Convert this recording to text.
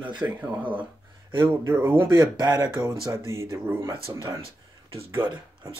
Thing. Oh, hello. It won't be a bad echo inside the room at sometimes, which is good. I'm